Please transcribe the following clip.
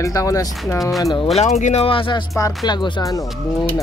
Palitan ko na ng ano, wala akong ginawa sa spark plug o sa ano, buo na.